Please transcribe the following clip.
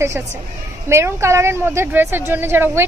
এসেছে মেরুন কালারের মধ্যে ড্রেসের জন্য যারা ওয়েট।